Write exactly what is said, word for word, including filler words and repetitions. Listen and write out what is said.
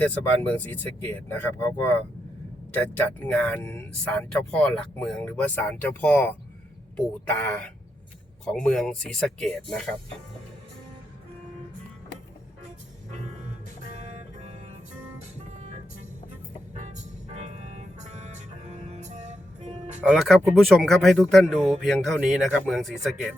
ทศบาลเมืองศรีสะเกษนะครับเขาก็ จะจัดงานศาลเจ้าพ่อหลักเมือง หรือว่าศาลเจ้าพ่อ ปู่ตา ของเมืองศรีสะเกษนะครับ เอาละครับคุณผู้ชมครับให้ทุกท่านดูเพียงเท่านี้นะครับ เมืองศรีสะเกษ